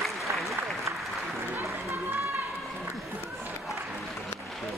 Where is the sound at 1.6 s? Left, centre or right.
Right.